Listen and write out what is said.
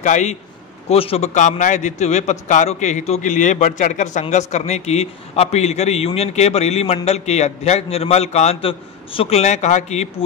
इकाई को शुभकामनाएं देते हुए पत्रकारों के हितों के लिए बढ़ चढ़कर संघर्ष करने की अपील करी। यूनियन के बरेली मंडल के अध्यक्ष निर्मल कांत शुक्ल ने कहा कि